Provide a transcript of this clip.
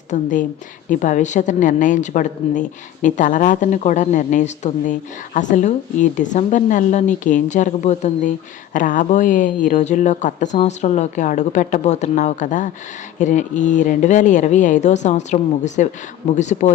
నీ భవిష్యత్తును నిర్ణయించబడుతుంది. నీ తలరాతని కూడా నిర్ణయిస్తుంది. అసలు ఈ డిసెంబర్ నెలలో నీకేం జరగబోతుంది? రాబోయే ఈ రోజుల్లో కొత్త సంవత్సరంలోకి అడుగు పెట్టబోతున్నావు కదా. ఈ 2025 సంవత్సరం ముగిసిపోయే.